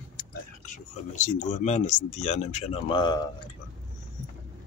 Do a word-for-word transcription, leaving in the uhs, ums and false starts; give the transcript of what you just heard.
حق شوف ماشي دوامان نضيعنا مشينا مرة.